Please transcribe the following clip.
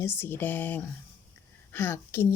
ม็ดสีแดง หากกิน